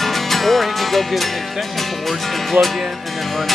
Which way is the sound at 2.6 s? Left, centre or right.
Right.